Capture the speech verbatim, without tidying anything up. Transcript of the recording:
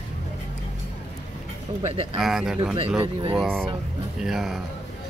Oh, but the ice look Ah, that one look like very, very wow. soft. Huh? Yeah.